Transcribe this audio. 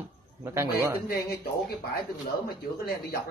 Nó cắn lửa. Tính riêng cái chỗ cái bãi tường lỡ mà chữa cái len đi dọc.